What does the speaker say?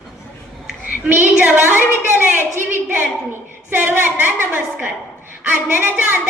मी जवाहर विद्यालयाची विद्यार्थिनी. सर्वांना नमस्कार. अज्ञानाच्या.